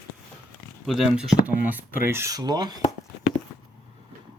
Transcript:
Подивимося, що там у нас прийшло.